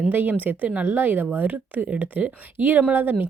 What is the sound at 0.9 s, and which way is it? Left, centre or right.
Speech, right.